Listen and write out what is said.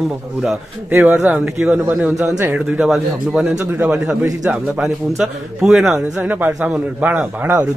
कुरा हो। त्यही भएर चाहिँ हामीले के गर्नुपर्ने हुन्छ भने चाहिँ हेड दुईवटा बाल्टी थप्नुपर्ने हुन्छ। दुईवटा बाल्टी थपेपछि चाहिँ हामीलाई पानी पुग्छ। पुगेन भने चाहिँ होइन सामानहरू भाँडाहरू।